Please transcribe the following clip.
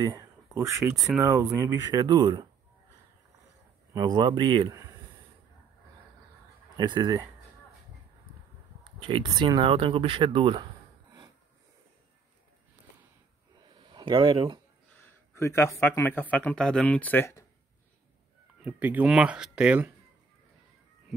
Ficou cheio de sinalzinho, o bicho é duro. Mas eu vou abrir ele. Aí vocês verem. Cheio de sinal, tem que o bicho é duro. Galera, eu fui com a faca, mas com a faca não tava dando muito certo. Eu peguei um martelo.